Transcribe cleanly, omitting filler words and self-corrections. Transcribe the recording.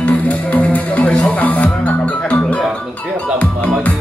Nó thuê 6 năm mà nó hợp đồng được 2 năm rưỡi à. Mình ký hợp đồng mà bao nhiêu?